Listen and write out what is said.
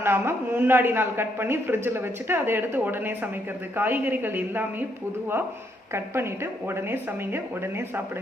பண்ணாமல் முன்னாடி நாள் கட் பண்ணி ஃப்ரிட்ஜில் வச்சுட்டு அதை எடுத்து உடனே சமைக்கிறது. காய்கறிகள் எல்லாமே பொதுவாக கட் பண்ணிவிட்டு உடனே சமைங்க, உடனே சாப்பிடுங்க.